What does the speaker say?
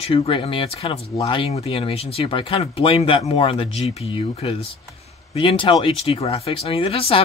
too great. I mean, it's kind of lagging with the animations here, but I kind of blame that more on the GPU, because the Intel HD graphics, I mean, it does have